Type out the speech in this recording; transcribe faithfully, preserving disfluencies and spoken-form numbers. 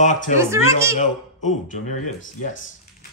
Who's the Till we don't rookie? know. Ooh, Jahmyr Gibbs. Yes.